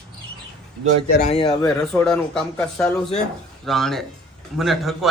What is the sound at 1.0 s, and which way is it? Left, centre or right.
Speech, left.